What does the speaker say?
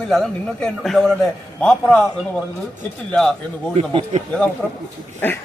അത് നിങ്ങൾക്ക് എന്താ പറയണ്ടേ, മാപ്ര എന്ന് പറഞ്ഞത് തെറ്റില്ല എന്ന് ഗോവിന്ദ മാസ്റ്റർ. ഏതാ പത്രം?